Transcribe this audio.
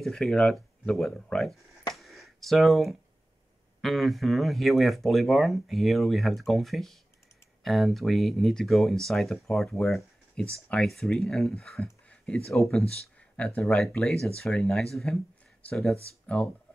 To figure out the weather, right? So here we have Polybarn, here we have the config, and we need to go inside the part where it's i3, and it opens at the right place. That's very nice of him. So that's all.